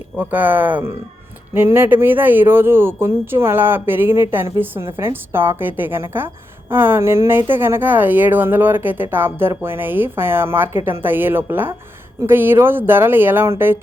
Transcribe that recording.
ఒక నిన్నటి మీద ఈరోజు కొంచెం అలా పెరిగినట్టు అనిపిస్తుంది ఫ్రెండ్స్ స్టాక్ అయితే కనుక. నిన్నైతే కనుక 700 వరకు అయితే టాప్ ధర పోయినాయి మార్కెట్ అంతా అయ్యే లోపల. ఇంకా ఈరోజు ధరలు ఎలా ఉంటాయి?